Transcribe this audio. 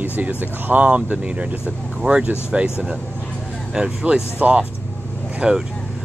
You see just a calm demeanor and just a gorgeous face and a really soft coat.